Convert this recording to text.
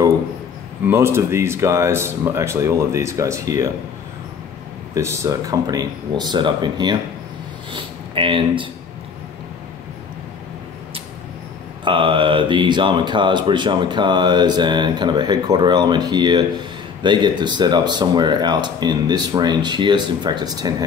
Most of these guys, actually all of these guys here, this company will set up in here, and these armored cars, British armored cars, and kind of a headquarter element here, they get to set up somewhere out in this range here. So in fact, it's 10